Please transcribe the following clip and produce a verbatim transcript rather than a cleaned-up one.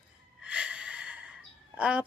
Ah,